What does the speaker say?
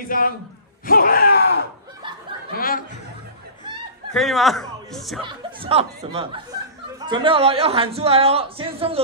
一张，好啊，可以吗？笑笑什么？准备好了，要喊出来哦！先双手。